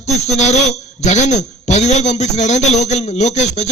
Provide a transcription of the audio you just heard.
ఇస్తున్నారు. జగన్ 10,000 పంపించినాడు అంటే లోకేష్.